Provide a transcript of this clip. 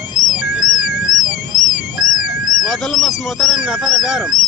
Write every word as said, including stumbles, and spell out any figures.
ما دلم از موتر این نفر بیارم.